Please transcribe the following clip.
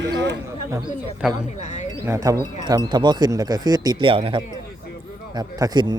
ครับ ถ้าบ่ขึ้นแล้วก็คือติดแล้วนะครับ ครับ ถ้าขึ้น